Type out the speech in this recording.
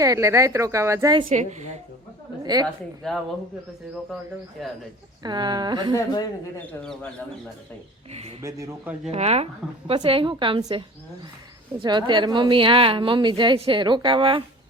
એટલે રાત રોકાવા જાય છે. એક હા. બે દી રોકાઈ જાય. હા, પછી અહીં શું કામ છે? જો અત્યારે મમ્મી, હા, મમ્મી જાય છે રોકાવા.